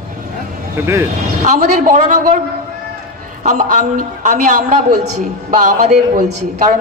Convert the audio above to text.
আমাদের বরানগর, আমি আমরা বলছি বা আমাদের বলছি, কারণ।